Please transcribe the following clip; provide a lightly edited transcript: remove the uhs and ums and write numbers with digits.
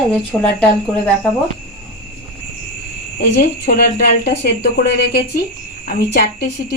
এই যে ছোলার ডাল করে দেখাবো। এই যে ছোলার ডালটা সেদ্ধ করে রেখেছি, আমি 4টে সিটি।